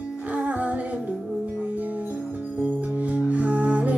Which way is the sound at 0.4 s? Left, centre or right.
Right.